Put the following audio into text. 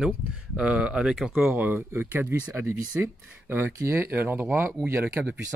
Avec encore 4 vis à dévisser, qui est l'endroit où il y a le câble de puissance.